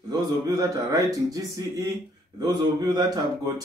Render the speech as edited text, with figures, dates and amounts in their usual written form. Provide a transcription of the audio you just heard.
Those of you that are writing GCE, those of you that have got